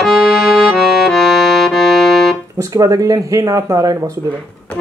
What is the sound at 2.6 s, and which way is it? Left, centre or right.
Speech, right.